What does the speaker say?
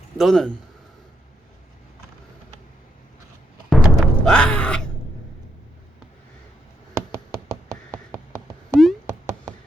너는? 아!